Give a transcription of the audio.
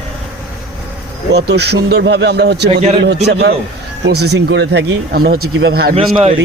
কত সুন্দরভাবে আমরা হচ্ছে মধুগুলো হচ্ছে আমরা প্রসেসিং করে থাকি, আমরা হচ্ছে কিভাবে হারভেস্ট করি।